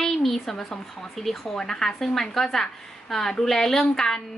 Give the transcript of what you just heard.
มีส่วนผสมของซิลิโคนนะคะ ซึ่งมันก็จะ ดูแลเรื่องการ